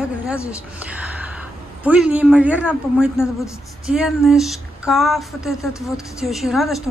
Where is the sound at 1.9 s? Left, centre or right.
Centre.